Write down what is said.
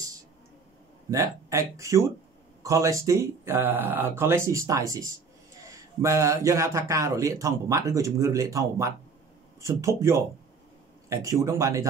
ណា acute cholecystitis មកយើងហៅថាការរលាកថង់ប្រមាត់ឬក៏ជំងឺរលាកថង់ប្រមាត់សន្ធប់យក acute ហ្នឹងបានន័យថា។